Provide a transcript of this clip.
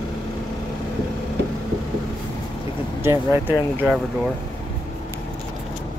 See the dent right there in the driver door.